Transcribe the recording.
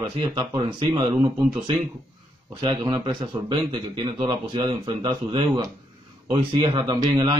Está por encima del 1.5, o sea que es una empresa solvente que tiene toda la posibilidad de enfrentar sus deudas. Hoy cierra también el año.